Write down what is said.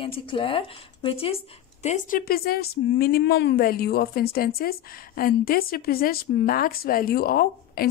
Can see clear, which is this represents minimum value of instances and this represents max value of.